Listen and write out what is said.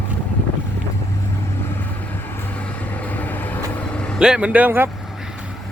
เละเหมือนเดิมครับ